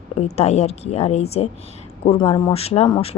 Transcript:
ওই তাই আর কি। আর এই যে কুরমার মশলা।